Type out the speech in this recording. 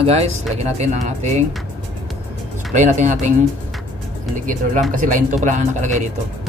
Guys, lagyan natin ang ating supply natin ang ating indicator lamp kasi line 2 pa lang ang nakalagay dito.